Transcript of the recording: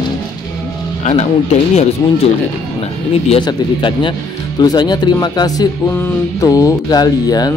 Anak muda ini harus muncul gitu. Nah, ini dia sertifikatnya. Tulisannya terima kasih untuk kalian.